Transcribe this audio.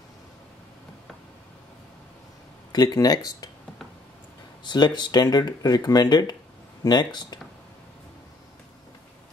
Click next. Select standard recommended. Next.